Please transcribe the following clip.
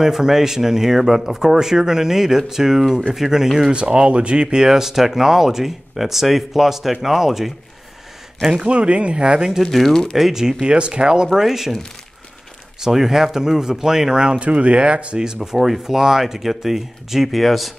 Information in here, but of course you're going to need it to, if you're going to use all the GPS technology, that SafePlus technology, including having to do a GPS calibration. So you have to move the plane around two of the axes before you fly to get the GPS.